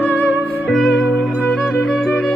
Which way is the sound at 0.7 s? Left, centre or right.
Centre.